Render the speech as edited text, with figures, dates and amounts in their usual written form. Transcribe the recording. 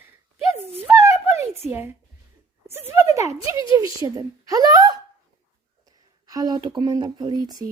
Więc dzwonię na policję. Zadzwonię na 997. Halo? Halo, tu komenda policji.